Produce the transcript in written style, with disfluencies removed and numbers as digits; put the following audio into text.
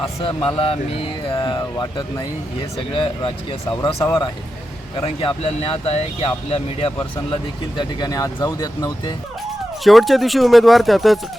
असं मला वाटत नाही. हे सगळं राजकीय सावरासावर आहे, कारण की आपल्याला ज्ञात आहे की आपल्या मीडिया पर्सनला देखील त्या ठिकाणी आज जाऊ देत नव्हते. शेवटच्या दिवशी उमेदवार त्यातच.